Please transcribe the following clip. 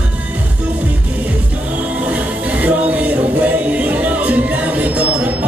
The weekend's gone, throw it away. Tonight we gonna.